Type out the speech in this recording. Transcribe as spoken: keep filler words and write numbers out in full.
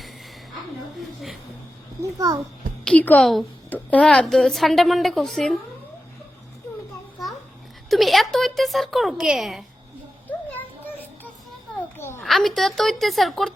কি কও? হ্যাঁ, তো সানডে মানডে কওছিন। তুমি এত অত্যাচার করো কে? আমি তো এত অত্যাচার করতে।